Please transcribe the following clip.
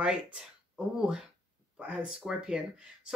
Right. Oh, Scorpion. So.